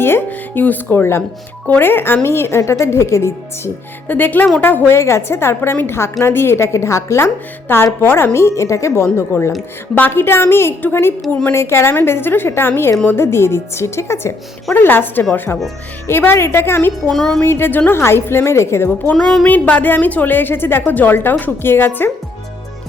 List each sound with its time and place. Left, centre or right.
0.0 s a woman's voice: left
4.1 s speech: left
4.9 s a woman's voice: left
7.7 s a woman's voice: left
14.7 s a woman's voice: left
17.1 s music: centre
17.4 s a woman's voice: left
19.1 s music: centre
19.5 s speech: centre